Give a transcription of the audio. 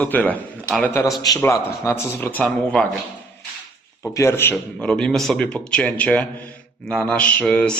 To tyle. Ale teraz przy blatach, na co zwracamy uwagę? Po pierwsze, robimy sobie podcięcie na nasz.